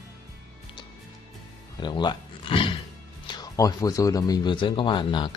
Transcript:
Khởi động lại. Rồi, vừa rồi là mình vừa dẫn các bạn là.